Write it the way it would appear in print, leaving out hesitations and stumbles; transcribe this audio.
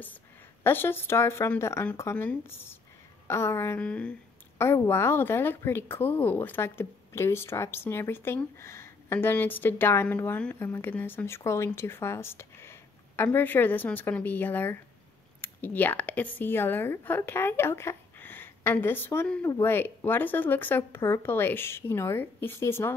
Let's just start from the uncommons. Oh wow, they look pretty cool with like the blue stripes and everything. And then it's the diamond one. Oh my goodness, I'm scrolling too fast. I'm pretty sure this one's gonna be yellow. Yeah, it's yellow. Okay, okay. And this one, wait, why does it look so purplish? You know, you see, it's not